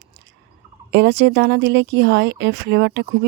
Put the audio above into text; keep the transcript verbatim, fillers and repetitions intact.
এলাচের দানা দিলে কি হয়, এর ফ্লেভারটা খুবই।